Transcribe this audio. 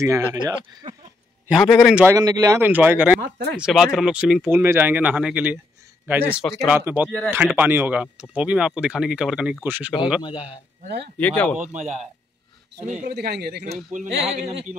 दिए हैं यार। यहाँ पे अगर एंजॉय करने के लिए आए तो एंजॉय करें। इसके बाद फिर हम लोग स्विमिंग पूल में जाएंगे नहाने के लिए। गाइस इस वक्त रात में बहुत ठंड पानी होगा, तो वो भी मैं आपको दिखाने की, कवर करने की कोशिश करूँगा। मजा है। ये क्या हुआ? बहुत मजा है। स्विमिंग पूल में दिखाएंगे, देखना। स्विमिंग पूल में नहा के नमकीन।